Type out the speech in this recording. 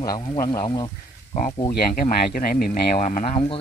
Lộn, không có lẫn lộn luôn. Con ốc bươu vàng cái mài chỗ này mềm mèo à, mà nó không có.